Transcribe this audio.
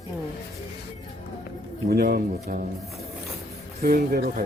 무념무상. 소용대로 갈.